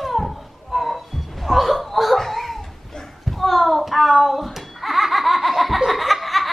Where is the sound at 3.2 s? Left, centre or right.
Centre.